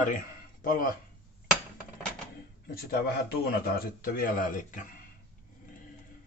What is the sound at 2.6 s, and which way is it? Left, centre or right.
Speech, left.